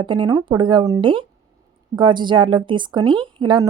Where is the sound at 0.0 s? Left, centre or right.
Centre.